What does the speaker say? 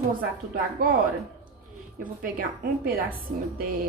Vou usar tudo agora. Eu vou pegar um pedacinho dela.